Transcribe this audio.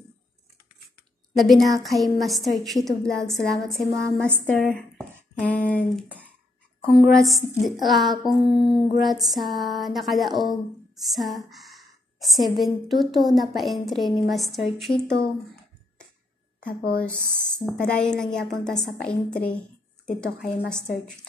Labi na kay Master Chito Vlog. Salamat sa mga Master. And congrats sa nakadaog sa 722 na pa-entry ni Master Chito. Tapos padayon lang yapon ta sa pa-entry dito kay Master Chito.